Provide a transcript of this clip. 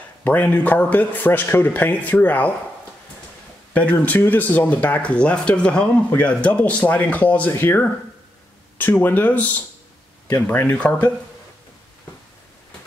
Brand new carpet, fresh coat of paint throughout. Bedroom two, this is on the back left of the home. We got a double sliding closet here, two windows, again, brand new carpet.